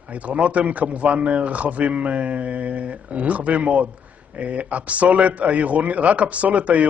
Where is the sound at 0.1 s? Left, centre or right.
Right.